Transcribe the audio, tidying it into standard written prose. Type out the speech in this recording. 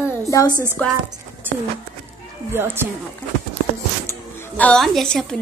Don't subscribe to your channel. Okay? Oh, I'm just helping.